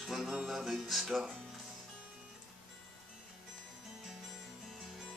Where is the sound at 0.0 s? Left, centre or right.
Centre.